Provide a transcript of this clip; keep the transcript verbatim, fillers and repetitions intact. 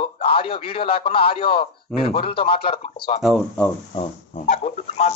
Audio video లేకుండా audio మీరు గొర్రెలతో మాట్లాడుతున్నారు స్వామి. అవును అవును అవును అవును. ఆ గొర్రెలతో.